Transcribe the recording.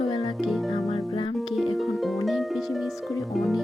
ছোটবেলাকে, আমার গ্রামকে এখন অনেক বেশি মিস করি, অনেক।